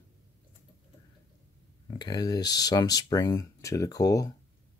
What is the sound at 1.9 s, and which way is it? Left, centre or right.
Speech, centre.